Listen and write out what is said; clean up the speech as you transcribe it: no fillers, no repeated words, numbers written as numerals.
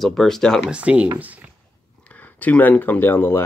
will burst out of my seams. Two men come down the